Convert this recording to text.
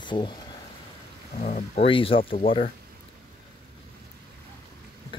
Full breeze off the water.